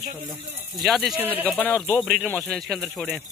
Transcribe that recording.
ज़्यादा इसके अंदर गब्बन है और दो ब्रीडर माशाल्लाह इसके अंदर छोड़े हैं।